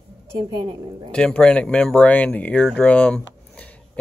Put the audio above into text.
Tympanic membrane. Tympanic membrane, the eardrum.